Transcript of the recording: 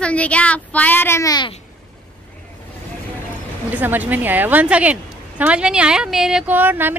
समझे क्या? फायर है मैं। मुझे समझ में नहीं आया, वंस अगेन समझ में नहीं आया मेरे को ना।